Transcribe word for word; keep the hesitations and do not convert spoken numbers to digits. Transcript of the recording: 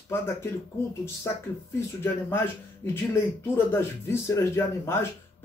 Daquele culto de sacrifício de animais e de leitura das vísceras de animais.